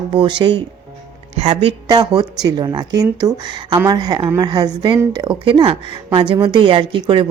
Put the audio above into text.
সেই হ্যাবিটটা হচ্ছিল না। কিন্তু আমার হাজব্যান্ড ওকে না মাঝে মধ্যে ইয়ার্কি করে।